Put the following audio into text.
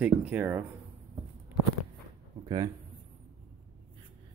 Taken care of. Okay.